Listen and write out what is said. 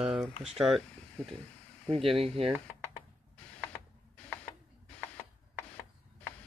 We'll start with the beginning here.